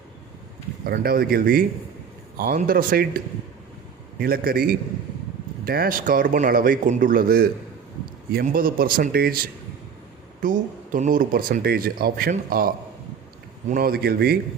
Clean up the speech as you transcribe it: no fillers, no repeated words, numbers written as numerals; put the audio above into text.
ரெண்டாவது கேள்வி, ஆந்திரசைட் நிலக்கரி டேஷ் கார்பன் அளவை கொண்டுள்ளது. 80% டு 90%, ஆப்ஷன் ஆ. மூணாவது கேள்வி.